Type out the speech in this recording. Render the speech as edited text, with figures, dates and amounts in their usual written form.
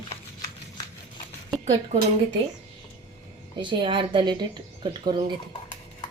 Cut करून घेते, असे अर्धा लिटर कट करून घेते.